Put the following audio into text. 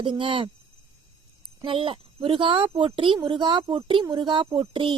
நல்ல முருகா போற்றி, முருகா போற்றி, முருகா போற்றி.